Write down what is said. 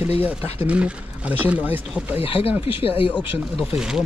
تحت منه علشان لو عايز تحط اي حاجة، مفيش فيها اي option إضافية. هو.